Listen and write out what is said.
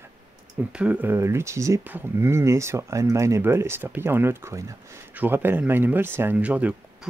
On peut l'utiliser pour miner sur Unmineable et se faire payer en Notcoin. Je vous rappelle, Unmineable, c'est un genre de pool.